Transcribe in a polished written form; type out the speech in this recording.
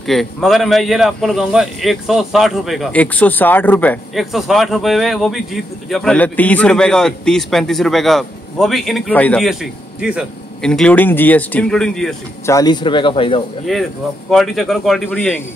मगर मैं ये आपको लगाऊंगा 160 रुपए का। 160 रुपए? 160 रुपए में, वो भी जीत मतलब 30 रुपए का, 30-35 रुपए का, वो भी इंक्लूडिंग जीएसटी। जी sir, including GST. Including GST. 40 रुपए का फायदा हो गया। ये देखो आप क्वालिटी चेक करो, क्वालिटी बढ़िया आएंगी।